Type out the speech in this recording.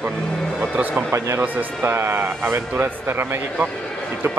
Con otros compañeros esta aventura Xterra México. Y tú